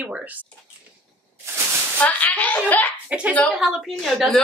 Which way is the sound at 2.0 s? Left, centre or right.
Left.